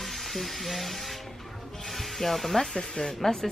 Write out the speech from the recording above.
Yo, but my sister.